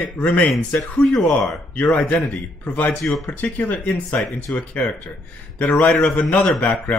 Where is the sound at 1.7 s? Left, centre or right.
Centre.